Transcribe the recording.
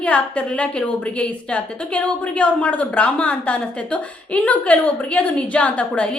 ಆಗ್ತಿರ್ಲಿಲ್ಲ, ಕೆಲವೊಬ್ಬರಿಗೆ ಇಷ್ಟ ಆಗ್ತಿತ್ತು, ಕೆಲವೊಬ್ಬರಿಗೆ ಅವ್ರು ಮಾಡೋದು ಡ್ರಾಮಾ ಅಂತ ಅನಿಸ್ತಿತ್ತು, ಇನ್ನು ಕೆಲವೊಬ್ಬರಿಗೆ ಅದು ನಿಜ ಅಂತ ಕೂಡ ಇಲ್ಲಿ.